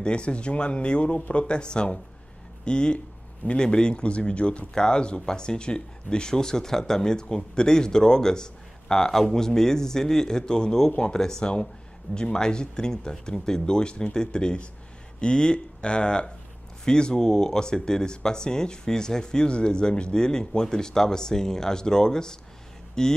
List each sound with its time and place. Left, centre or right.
0.0 s speech: left